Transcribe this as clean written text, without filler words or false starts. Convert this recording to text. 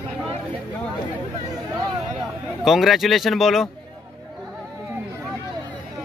Congratulation बोलो।